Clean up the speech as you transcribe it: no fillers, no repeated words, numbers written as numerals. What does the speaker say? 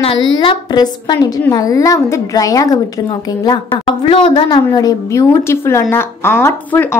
நல்லா ப்ரெஸ் பண்ணிட்டு நல்லா வந்து ட்ரை ஆக விட்டுருங்க, ஓகேங்களா? அவ்வளோதான் நம்மளுடைய பியூட்டிஃபுல்லான ஆர்ட்ஃபுல்.